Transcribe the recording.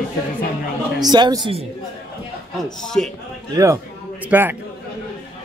Because it's on your own channel. Savage season. Oh shit. Yeah, it's back.